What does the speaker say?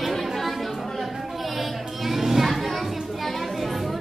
Que crían en las zonas templadas del sur.